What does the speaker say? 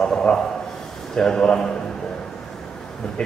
برا، حتى هادو راه من.